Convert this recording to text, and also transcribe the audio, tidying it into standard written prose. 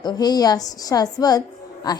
हे या शाश्वत आहे.